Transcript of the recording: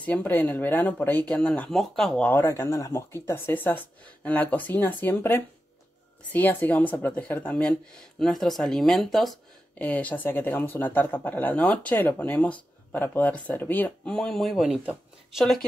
Siempre en el verano por ahí que andan las moscas o ahora que andan las mosquitas esas en la cocina siempre. Sí, así que vamos a proteger también nuestros alimentos, ya sea que tengamos una tarta para la noche, lo ponemos para poder servir. Muy, muy bonito. Yo les quiero